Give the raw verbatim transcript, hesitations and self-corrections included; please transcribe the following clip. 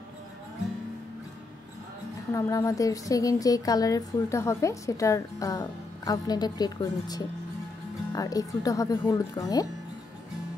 এখন আমরা আমাদের সেকেন্ড যেই কালারের ফুলটা হবে সেটার আউটলাইনটা ক্রিয়েট করে নিচ্ছি। আর এই ফুলটা হবে হলুদ রঙের।